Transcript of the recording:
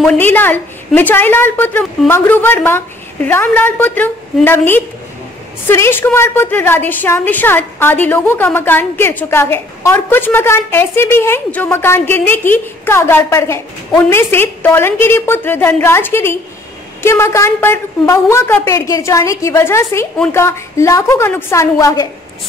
मुन्नीलाल, मिचाईलाल पुत्र मंगरू वर्मा, रामलाल पुत्र नवनीत, सुरेश कुमार पुत्र राधेश्याम निषाद आदि लोगों का मकान गिर चुका है। और कुछ मकान ऐसे भी हैं जो मकान गिरने की कागार पर हैं। उनमें से तौलनगिरी पुत्र धनराजगिरी के मकान पर महुआ का पेड़ गिर जाने की वजह से उनका लाखों का नुकसान हुआ है।